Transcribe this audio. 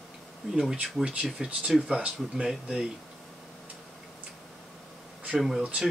You know, which if it's too fast would make the trim wheel too